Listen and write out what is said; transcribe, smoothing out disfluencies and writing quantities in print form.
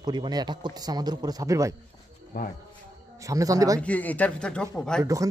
পরিমাণে অ্যাটাক করতেছে আমাদের উপরে সাব্বির ভাই। ভাই সামনে চান্দি ভাই, কি এটার ভিতর ঢুকবো ভাই? ঢোকেন।